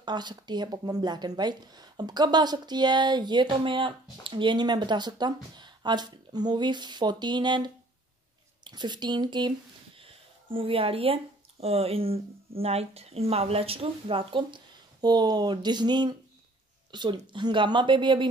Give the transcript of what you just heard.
आ सकती है Pokemon black and white. अब कब आ सकती है ये तो मैं ये नहीं मैं बता सकता। आज मूवी 14 एंड 15 की मूवी आ रही है in night in Marvel HQ रात को। वो डिज्नी सॉरी हंगामा पे भी अभी।